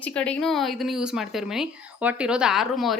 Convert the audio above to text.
ಈಚೆ ಕಡೆಗೂ ಇದನ್ನು ಯೂಸ್ ಮಾಡ್ತೇವ್ರಿ ಮನೆ. ಒಟ್ಟು ಇರೋದು 6 ರೂಮ್.